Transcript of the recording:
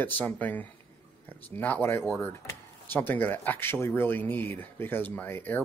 Something that's not what I ordered, something that I actually really need because my air